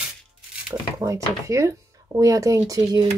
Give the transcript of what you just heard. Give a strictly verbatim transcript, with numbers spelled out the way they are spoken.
Got quite a few. We are going to use